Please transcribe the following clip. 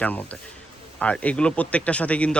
এটার মধ্যে। আর এগুলো প্রত্যেকটার সাথে কিন্তু।